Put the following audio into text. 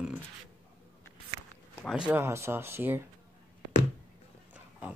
Why is there hot sauce here?